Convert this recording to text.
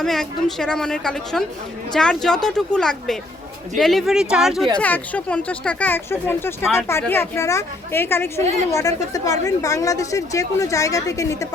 একদম সেরা মানের কালেকশন, যার যতটুকু লাগবে। ডেলিভারি চার্জ হচ্ছে 150 টাকা। 150 টাকা পাঠিয়ে আপনারা এই কালেকশনগুলো অর্ডার করতে পারবেন, বাংলাদেশের যে কোনো জায়গা থেকে নিতে।